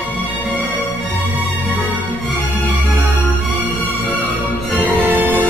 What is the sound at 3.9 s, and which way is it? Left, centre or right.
Music, right.